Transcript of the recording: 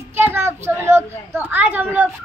कैसे आप सभी लोग? तो आज हम लोग।